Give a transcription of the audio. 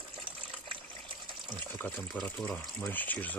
Ось така температура менше, ніж за.